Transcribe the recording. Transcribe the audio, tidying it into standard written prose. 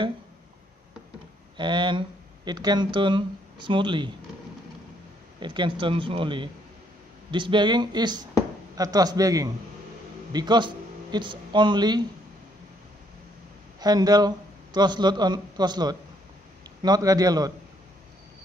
And it can turn smoothly. It can turn smoothly. This bearing is a thrust bearing because it's only handle thrust load on thrust load, not radial load.